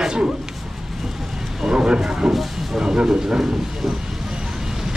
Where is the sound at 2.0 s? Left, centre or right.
Right.